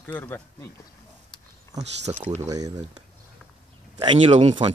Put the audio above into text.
Körbe, nincs. Azt a kurva életbe. Ennyi lovunk van.